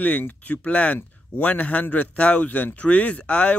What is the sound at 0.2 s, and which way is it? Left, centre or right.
A man's voice, left.